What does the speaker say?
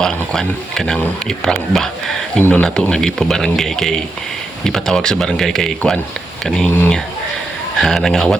Ang kuan kanang i-prank ba, ingnon nato nga gipa barangay kay gipatawag sa barangay kay kuan kaning nangawat.